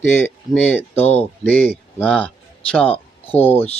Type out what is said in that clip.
1 2 3 4 5 6 7။